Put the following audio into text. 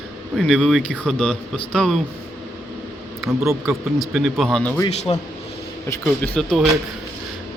Ну і невеликі хода поставив. Обробка, в принципі, непогано вийшла. Я ж кажу, після того, як